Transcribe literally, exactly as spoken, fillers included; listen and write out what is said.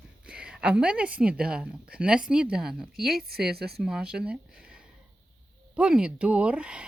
А в мене сніданок. На сніданок яйце засмажене, помідор.